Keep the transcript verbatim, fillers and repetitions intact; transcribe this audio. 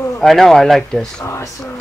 I know, I like this. Awesome.